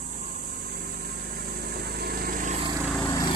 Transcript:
(no speech)